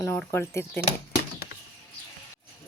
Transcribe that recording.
ನೋಡ್ಕೊಳ್ತಿರ್ತೀನಿ.